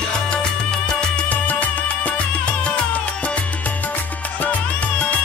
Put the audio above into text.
(no speech)